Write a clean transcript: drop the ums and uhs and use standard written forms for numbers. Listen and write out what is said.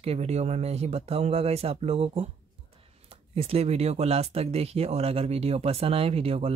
के वीडियो में मैं ही बताऊंगा गाइस आप लोगों को, इसलिए वीडियो को लास्ट तक देखिए। और अगर वीडियो पसंद आए वीडियो को।